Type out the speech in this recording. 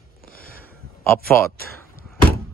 Abfahrt.